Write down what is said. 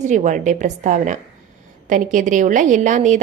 കേജ്രിവാളുടെ പ്രസ്താവന. തനിക്കെതിരെയുള്ള എല്ലാ